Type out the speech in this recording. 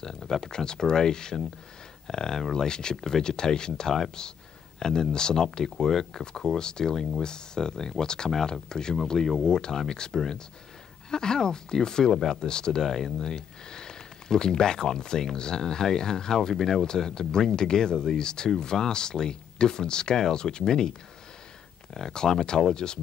And evapotranspiration, relationship to vegetation types, and then the synoptic work, of course, dealing with what's come out of presumably your wartime experience. How do you feel about this today in the looking back on things? How have you been able to bring together these two vastly different scales, which many climatologists,